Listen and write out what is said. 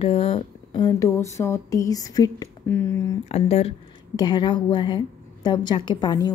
230 feet अंदर गहरा हुआ है, तब जाके पानी।